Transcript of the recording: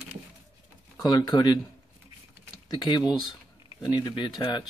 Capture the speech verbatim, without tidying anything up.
Color-coded the cables that need to be attached.